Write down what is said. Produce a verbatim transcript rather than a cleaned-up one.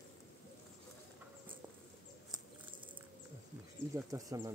Ezt most ide teszem.